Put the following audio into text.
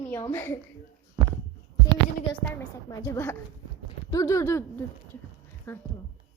Bilmiyorum. Sevincini göstermesek mi acaba? Dur dur dur dur. Ha, tamam.